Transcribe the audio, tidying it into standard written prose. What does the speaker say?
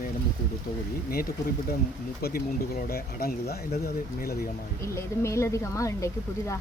எலும்புக்கூடு தொகுதி நேற்று குறிப்பிட்ட 33களோட அடங்குதா அல்லது அது மேலதிகமாக? இல்லை, இது மேலதிகமாக இன்றைக்கு புதிதாக.